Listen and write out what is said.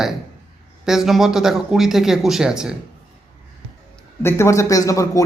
Page নম্বর তো দেখো 20 থেকে 21-এ আছে, দেখতে পাচ্ছ পেজ নম্বর 20।